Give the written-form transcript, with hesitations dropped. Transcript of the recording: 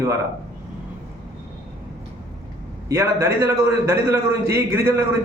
ఇవాళ దళితుల గురించి, గిరిజనుల గురించి.